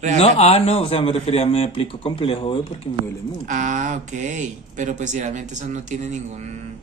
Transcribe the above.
No, ah, no, o sea, me refería, me aplico complejo B porque me duele mucho. Ah, ok. Pero pues realmente eso no tiene ningún.